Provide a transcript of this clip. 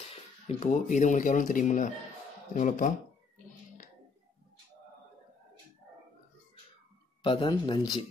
இப்போது இது உங்களுக்கு எவ்வளோன்னு தெரியுமில்ல, எவ்வளோப்பா? 15.